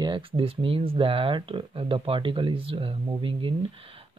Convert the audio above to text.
This means that the particle is moving in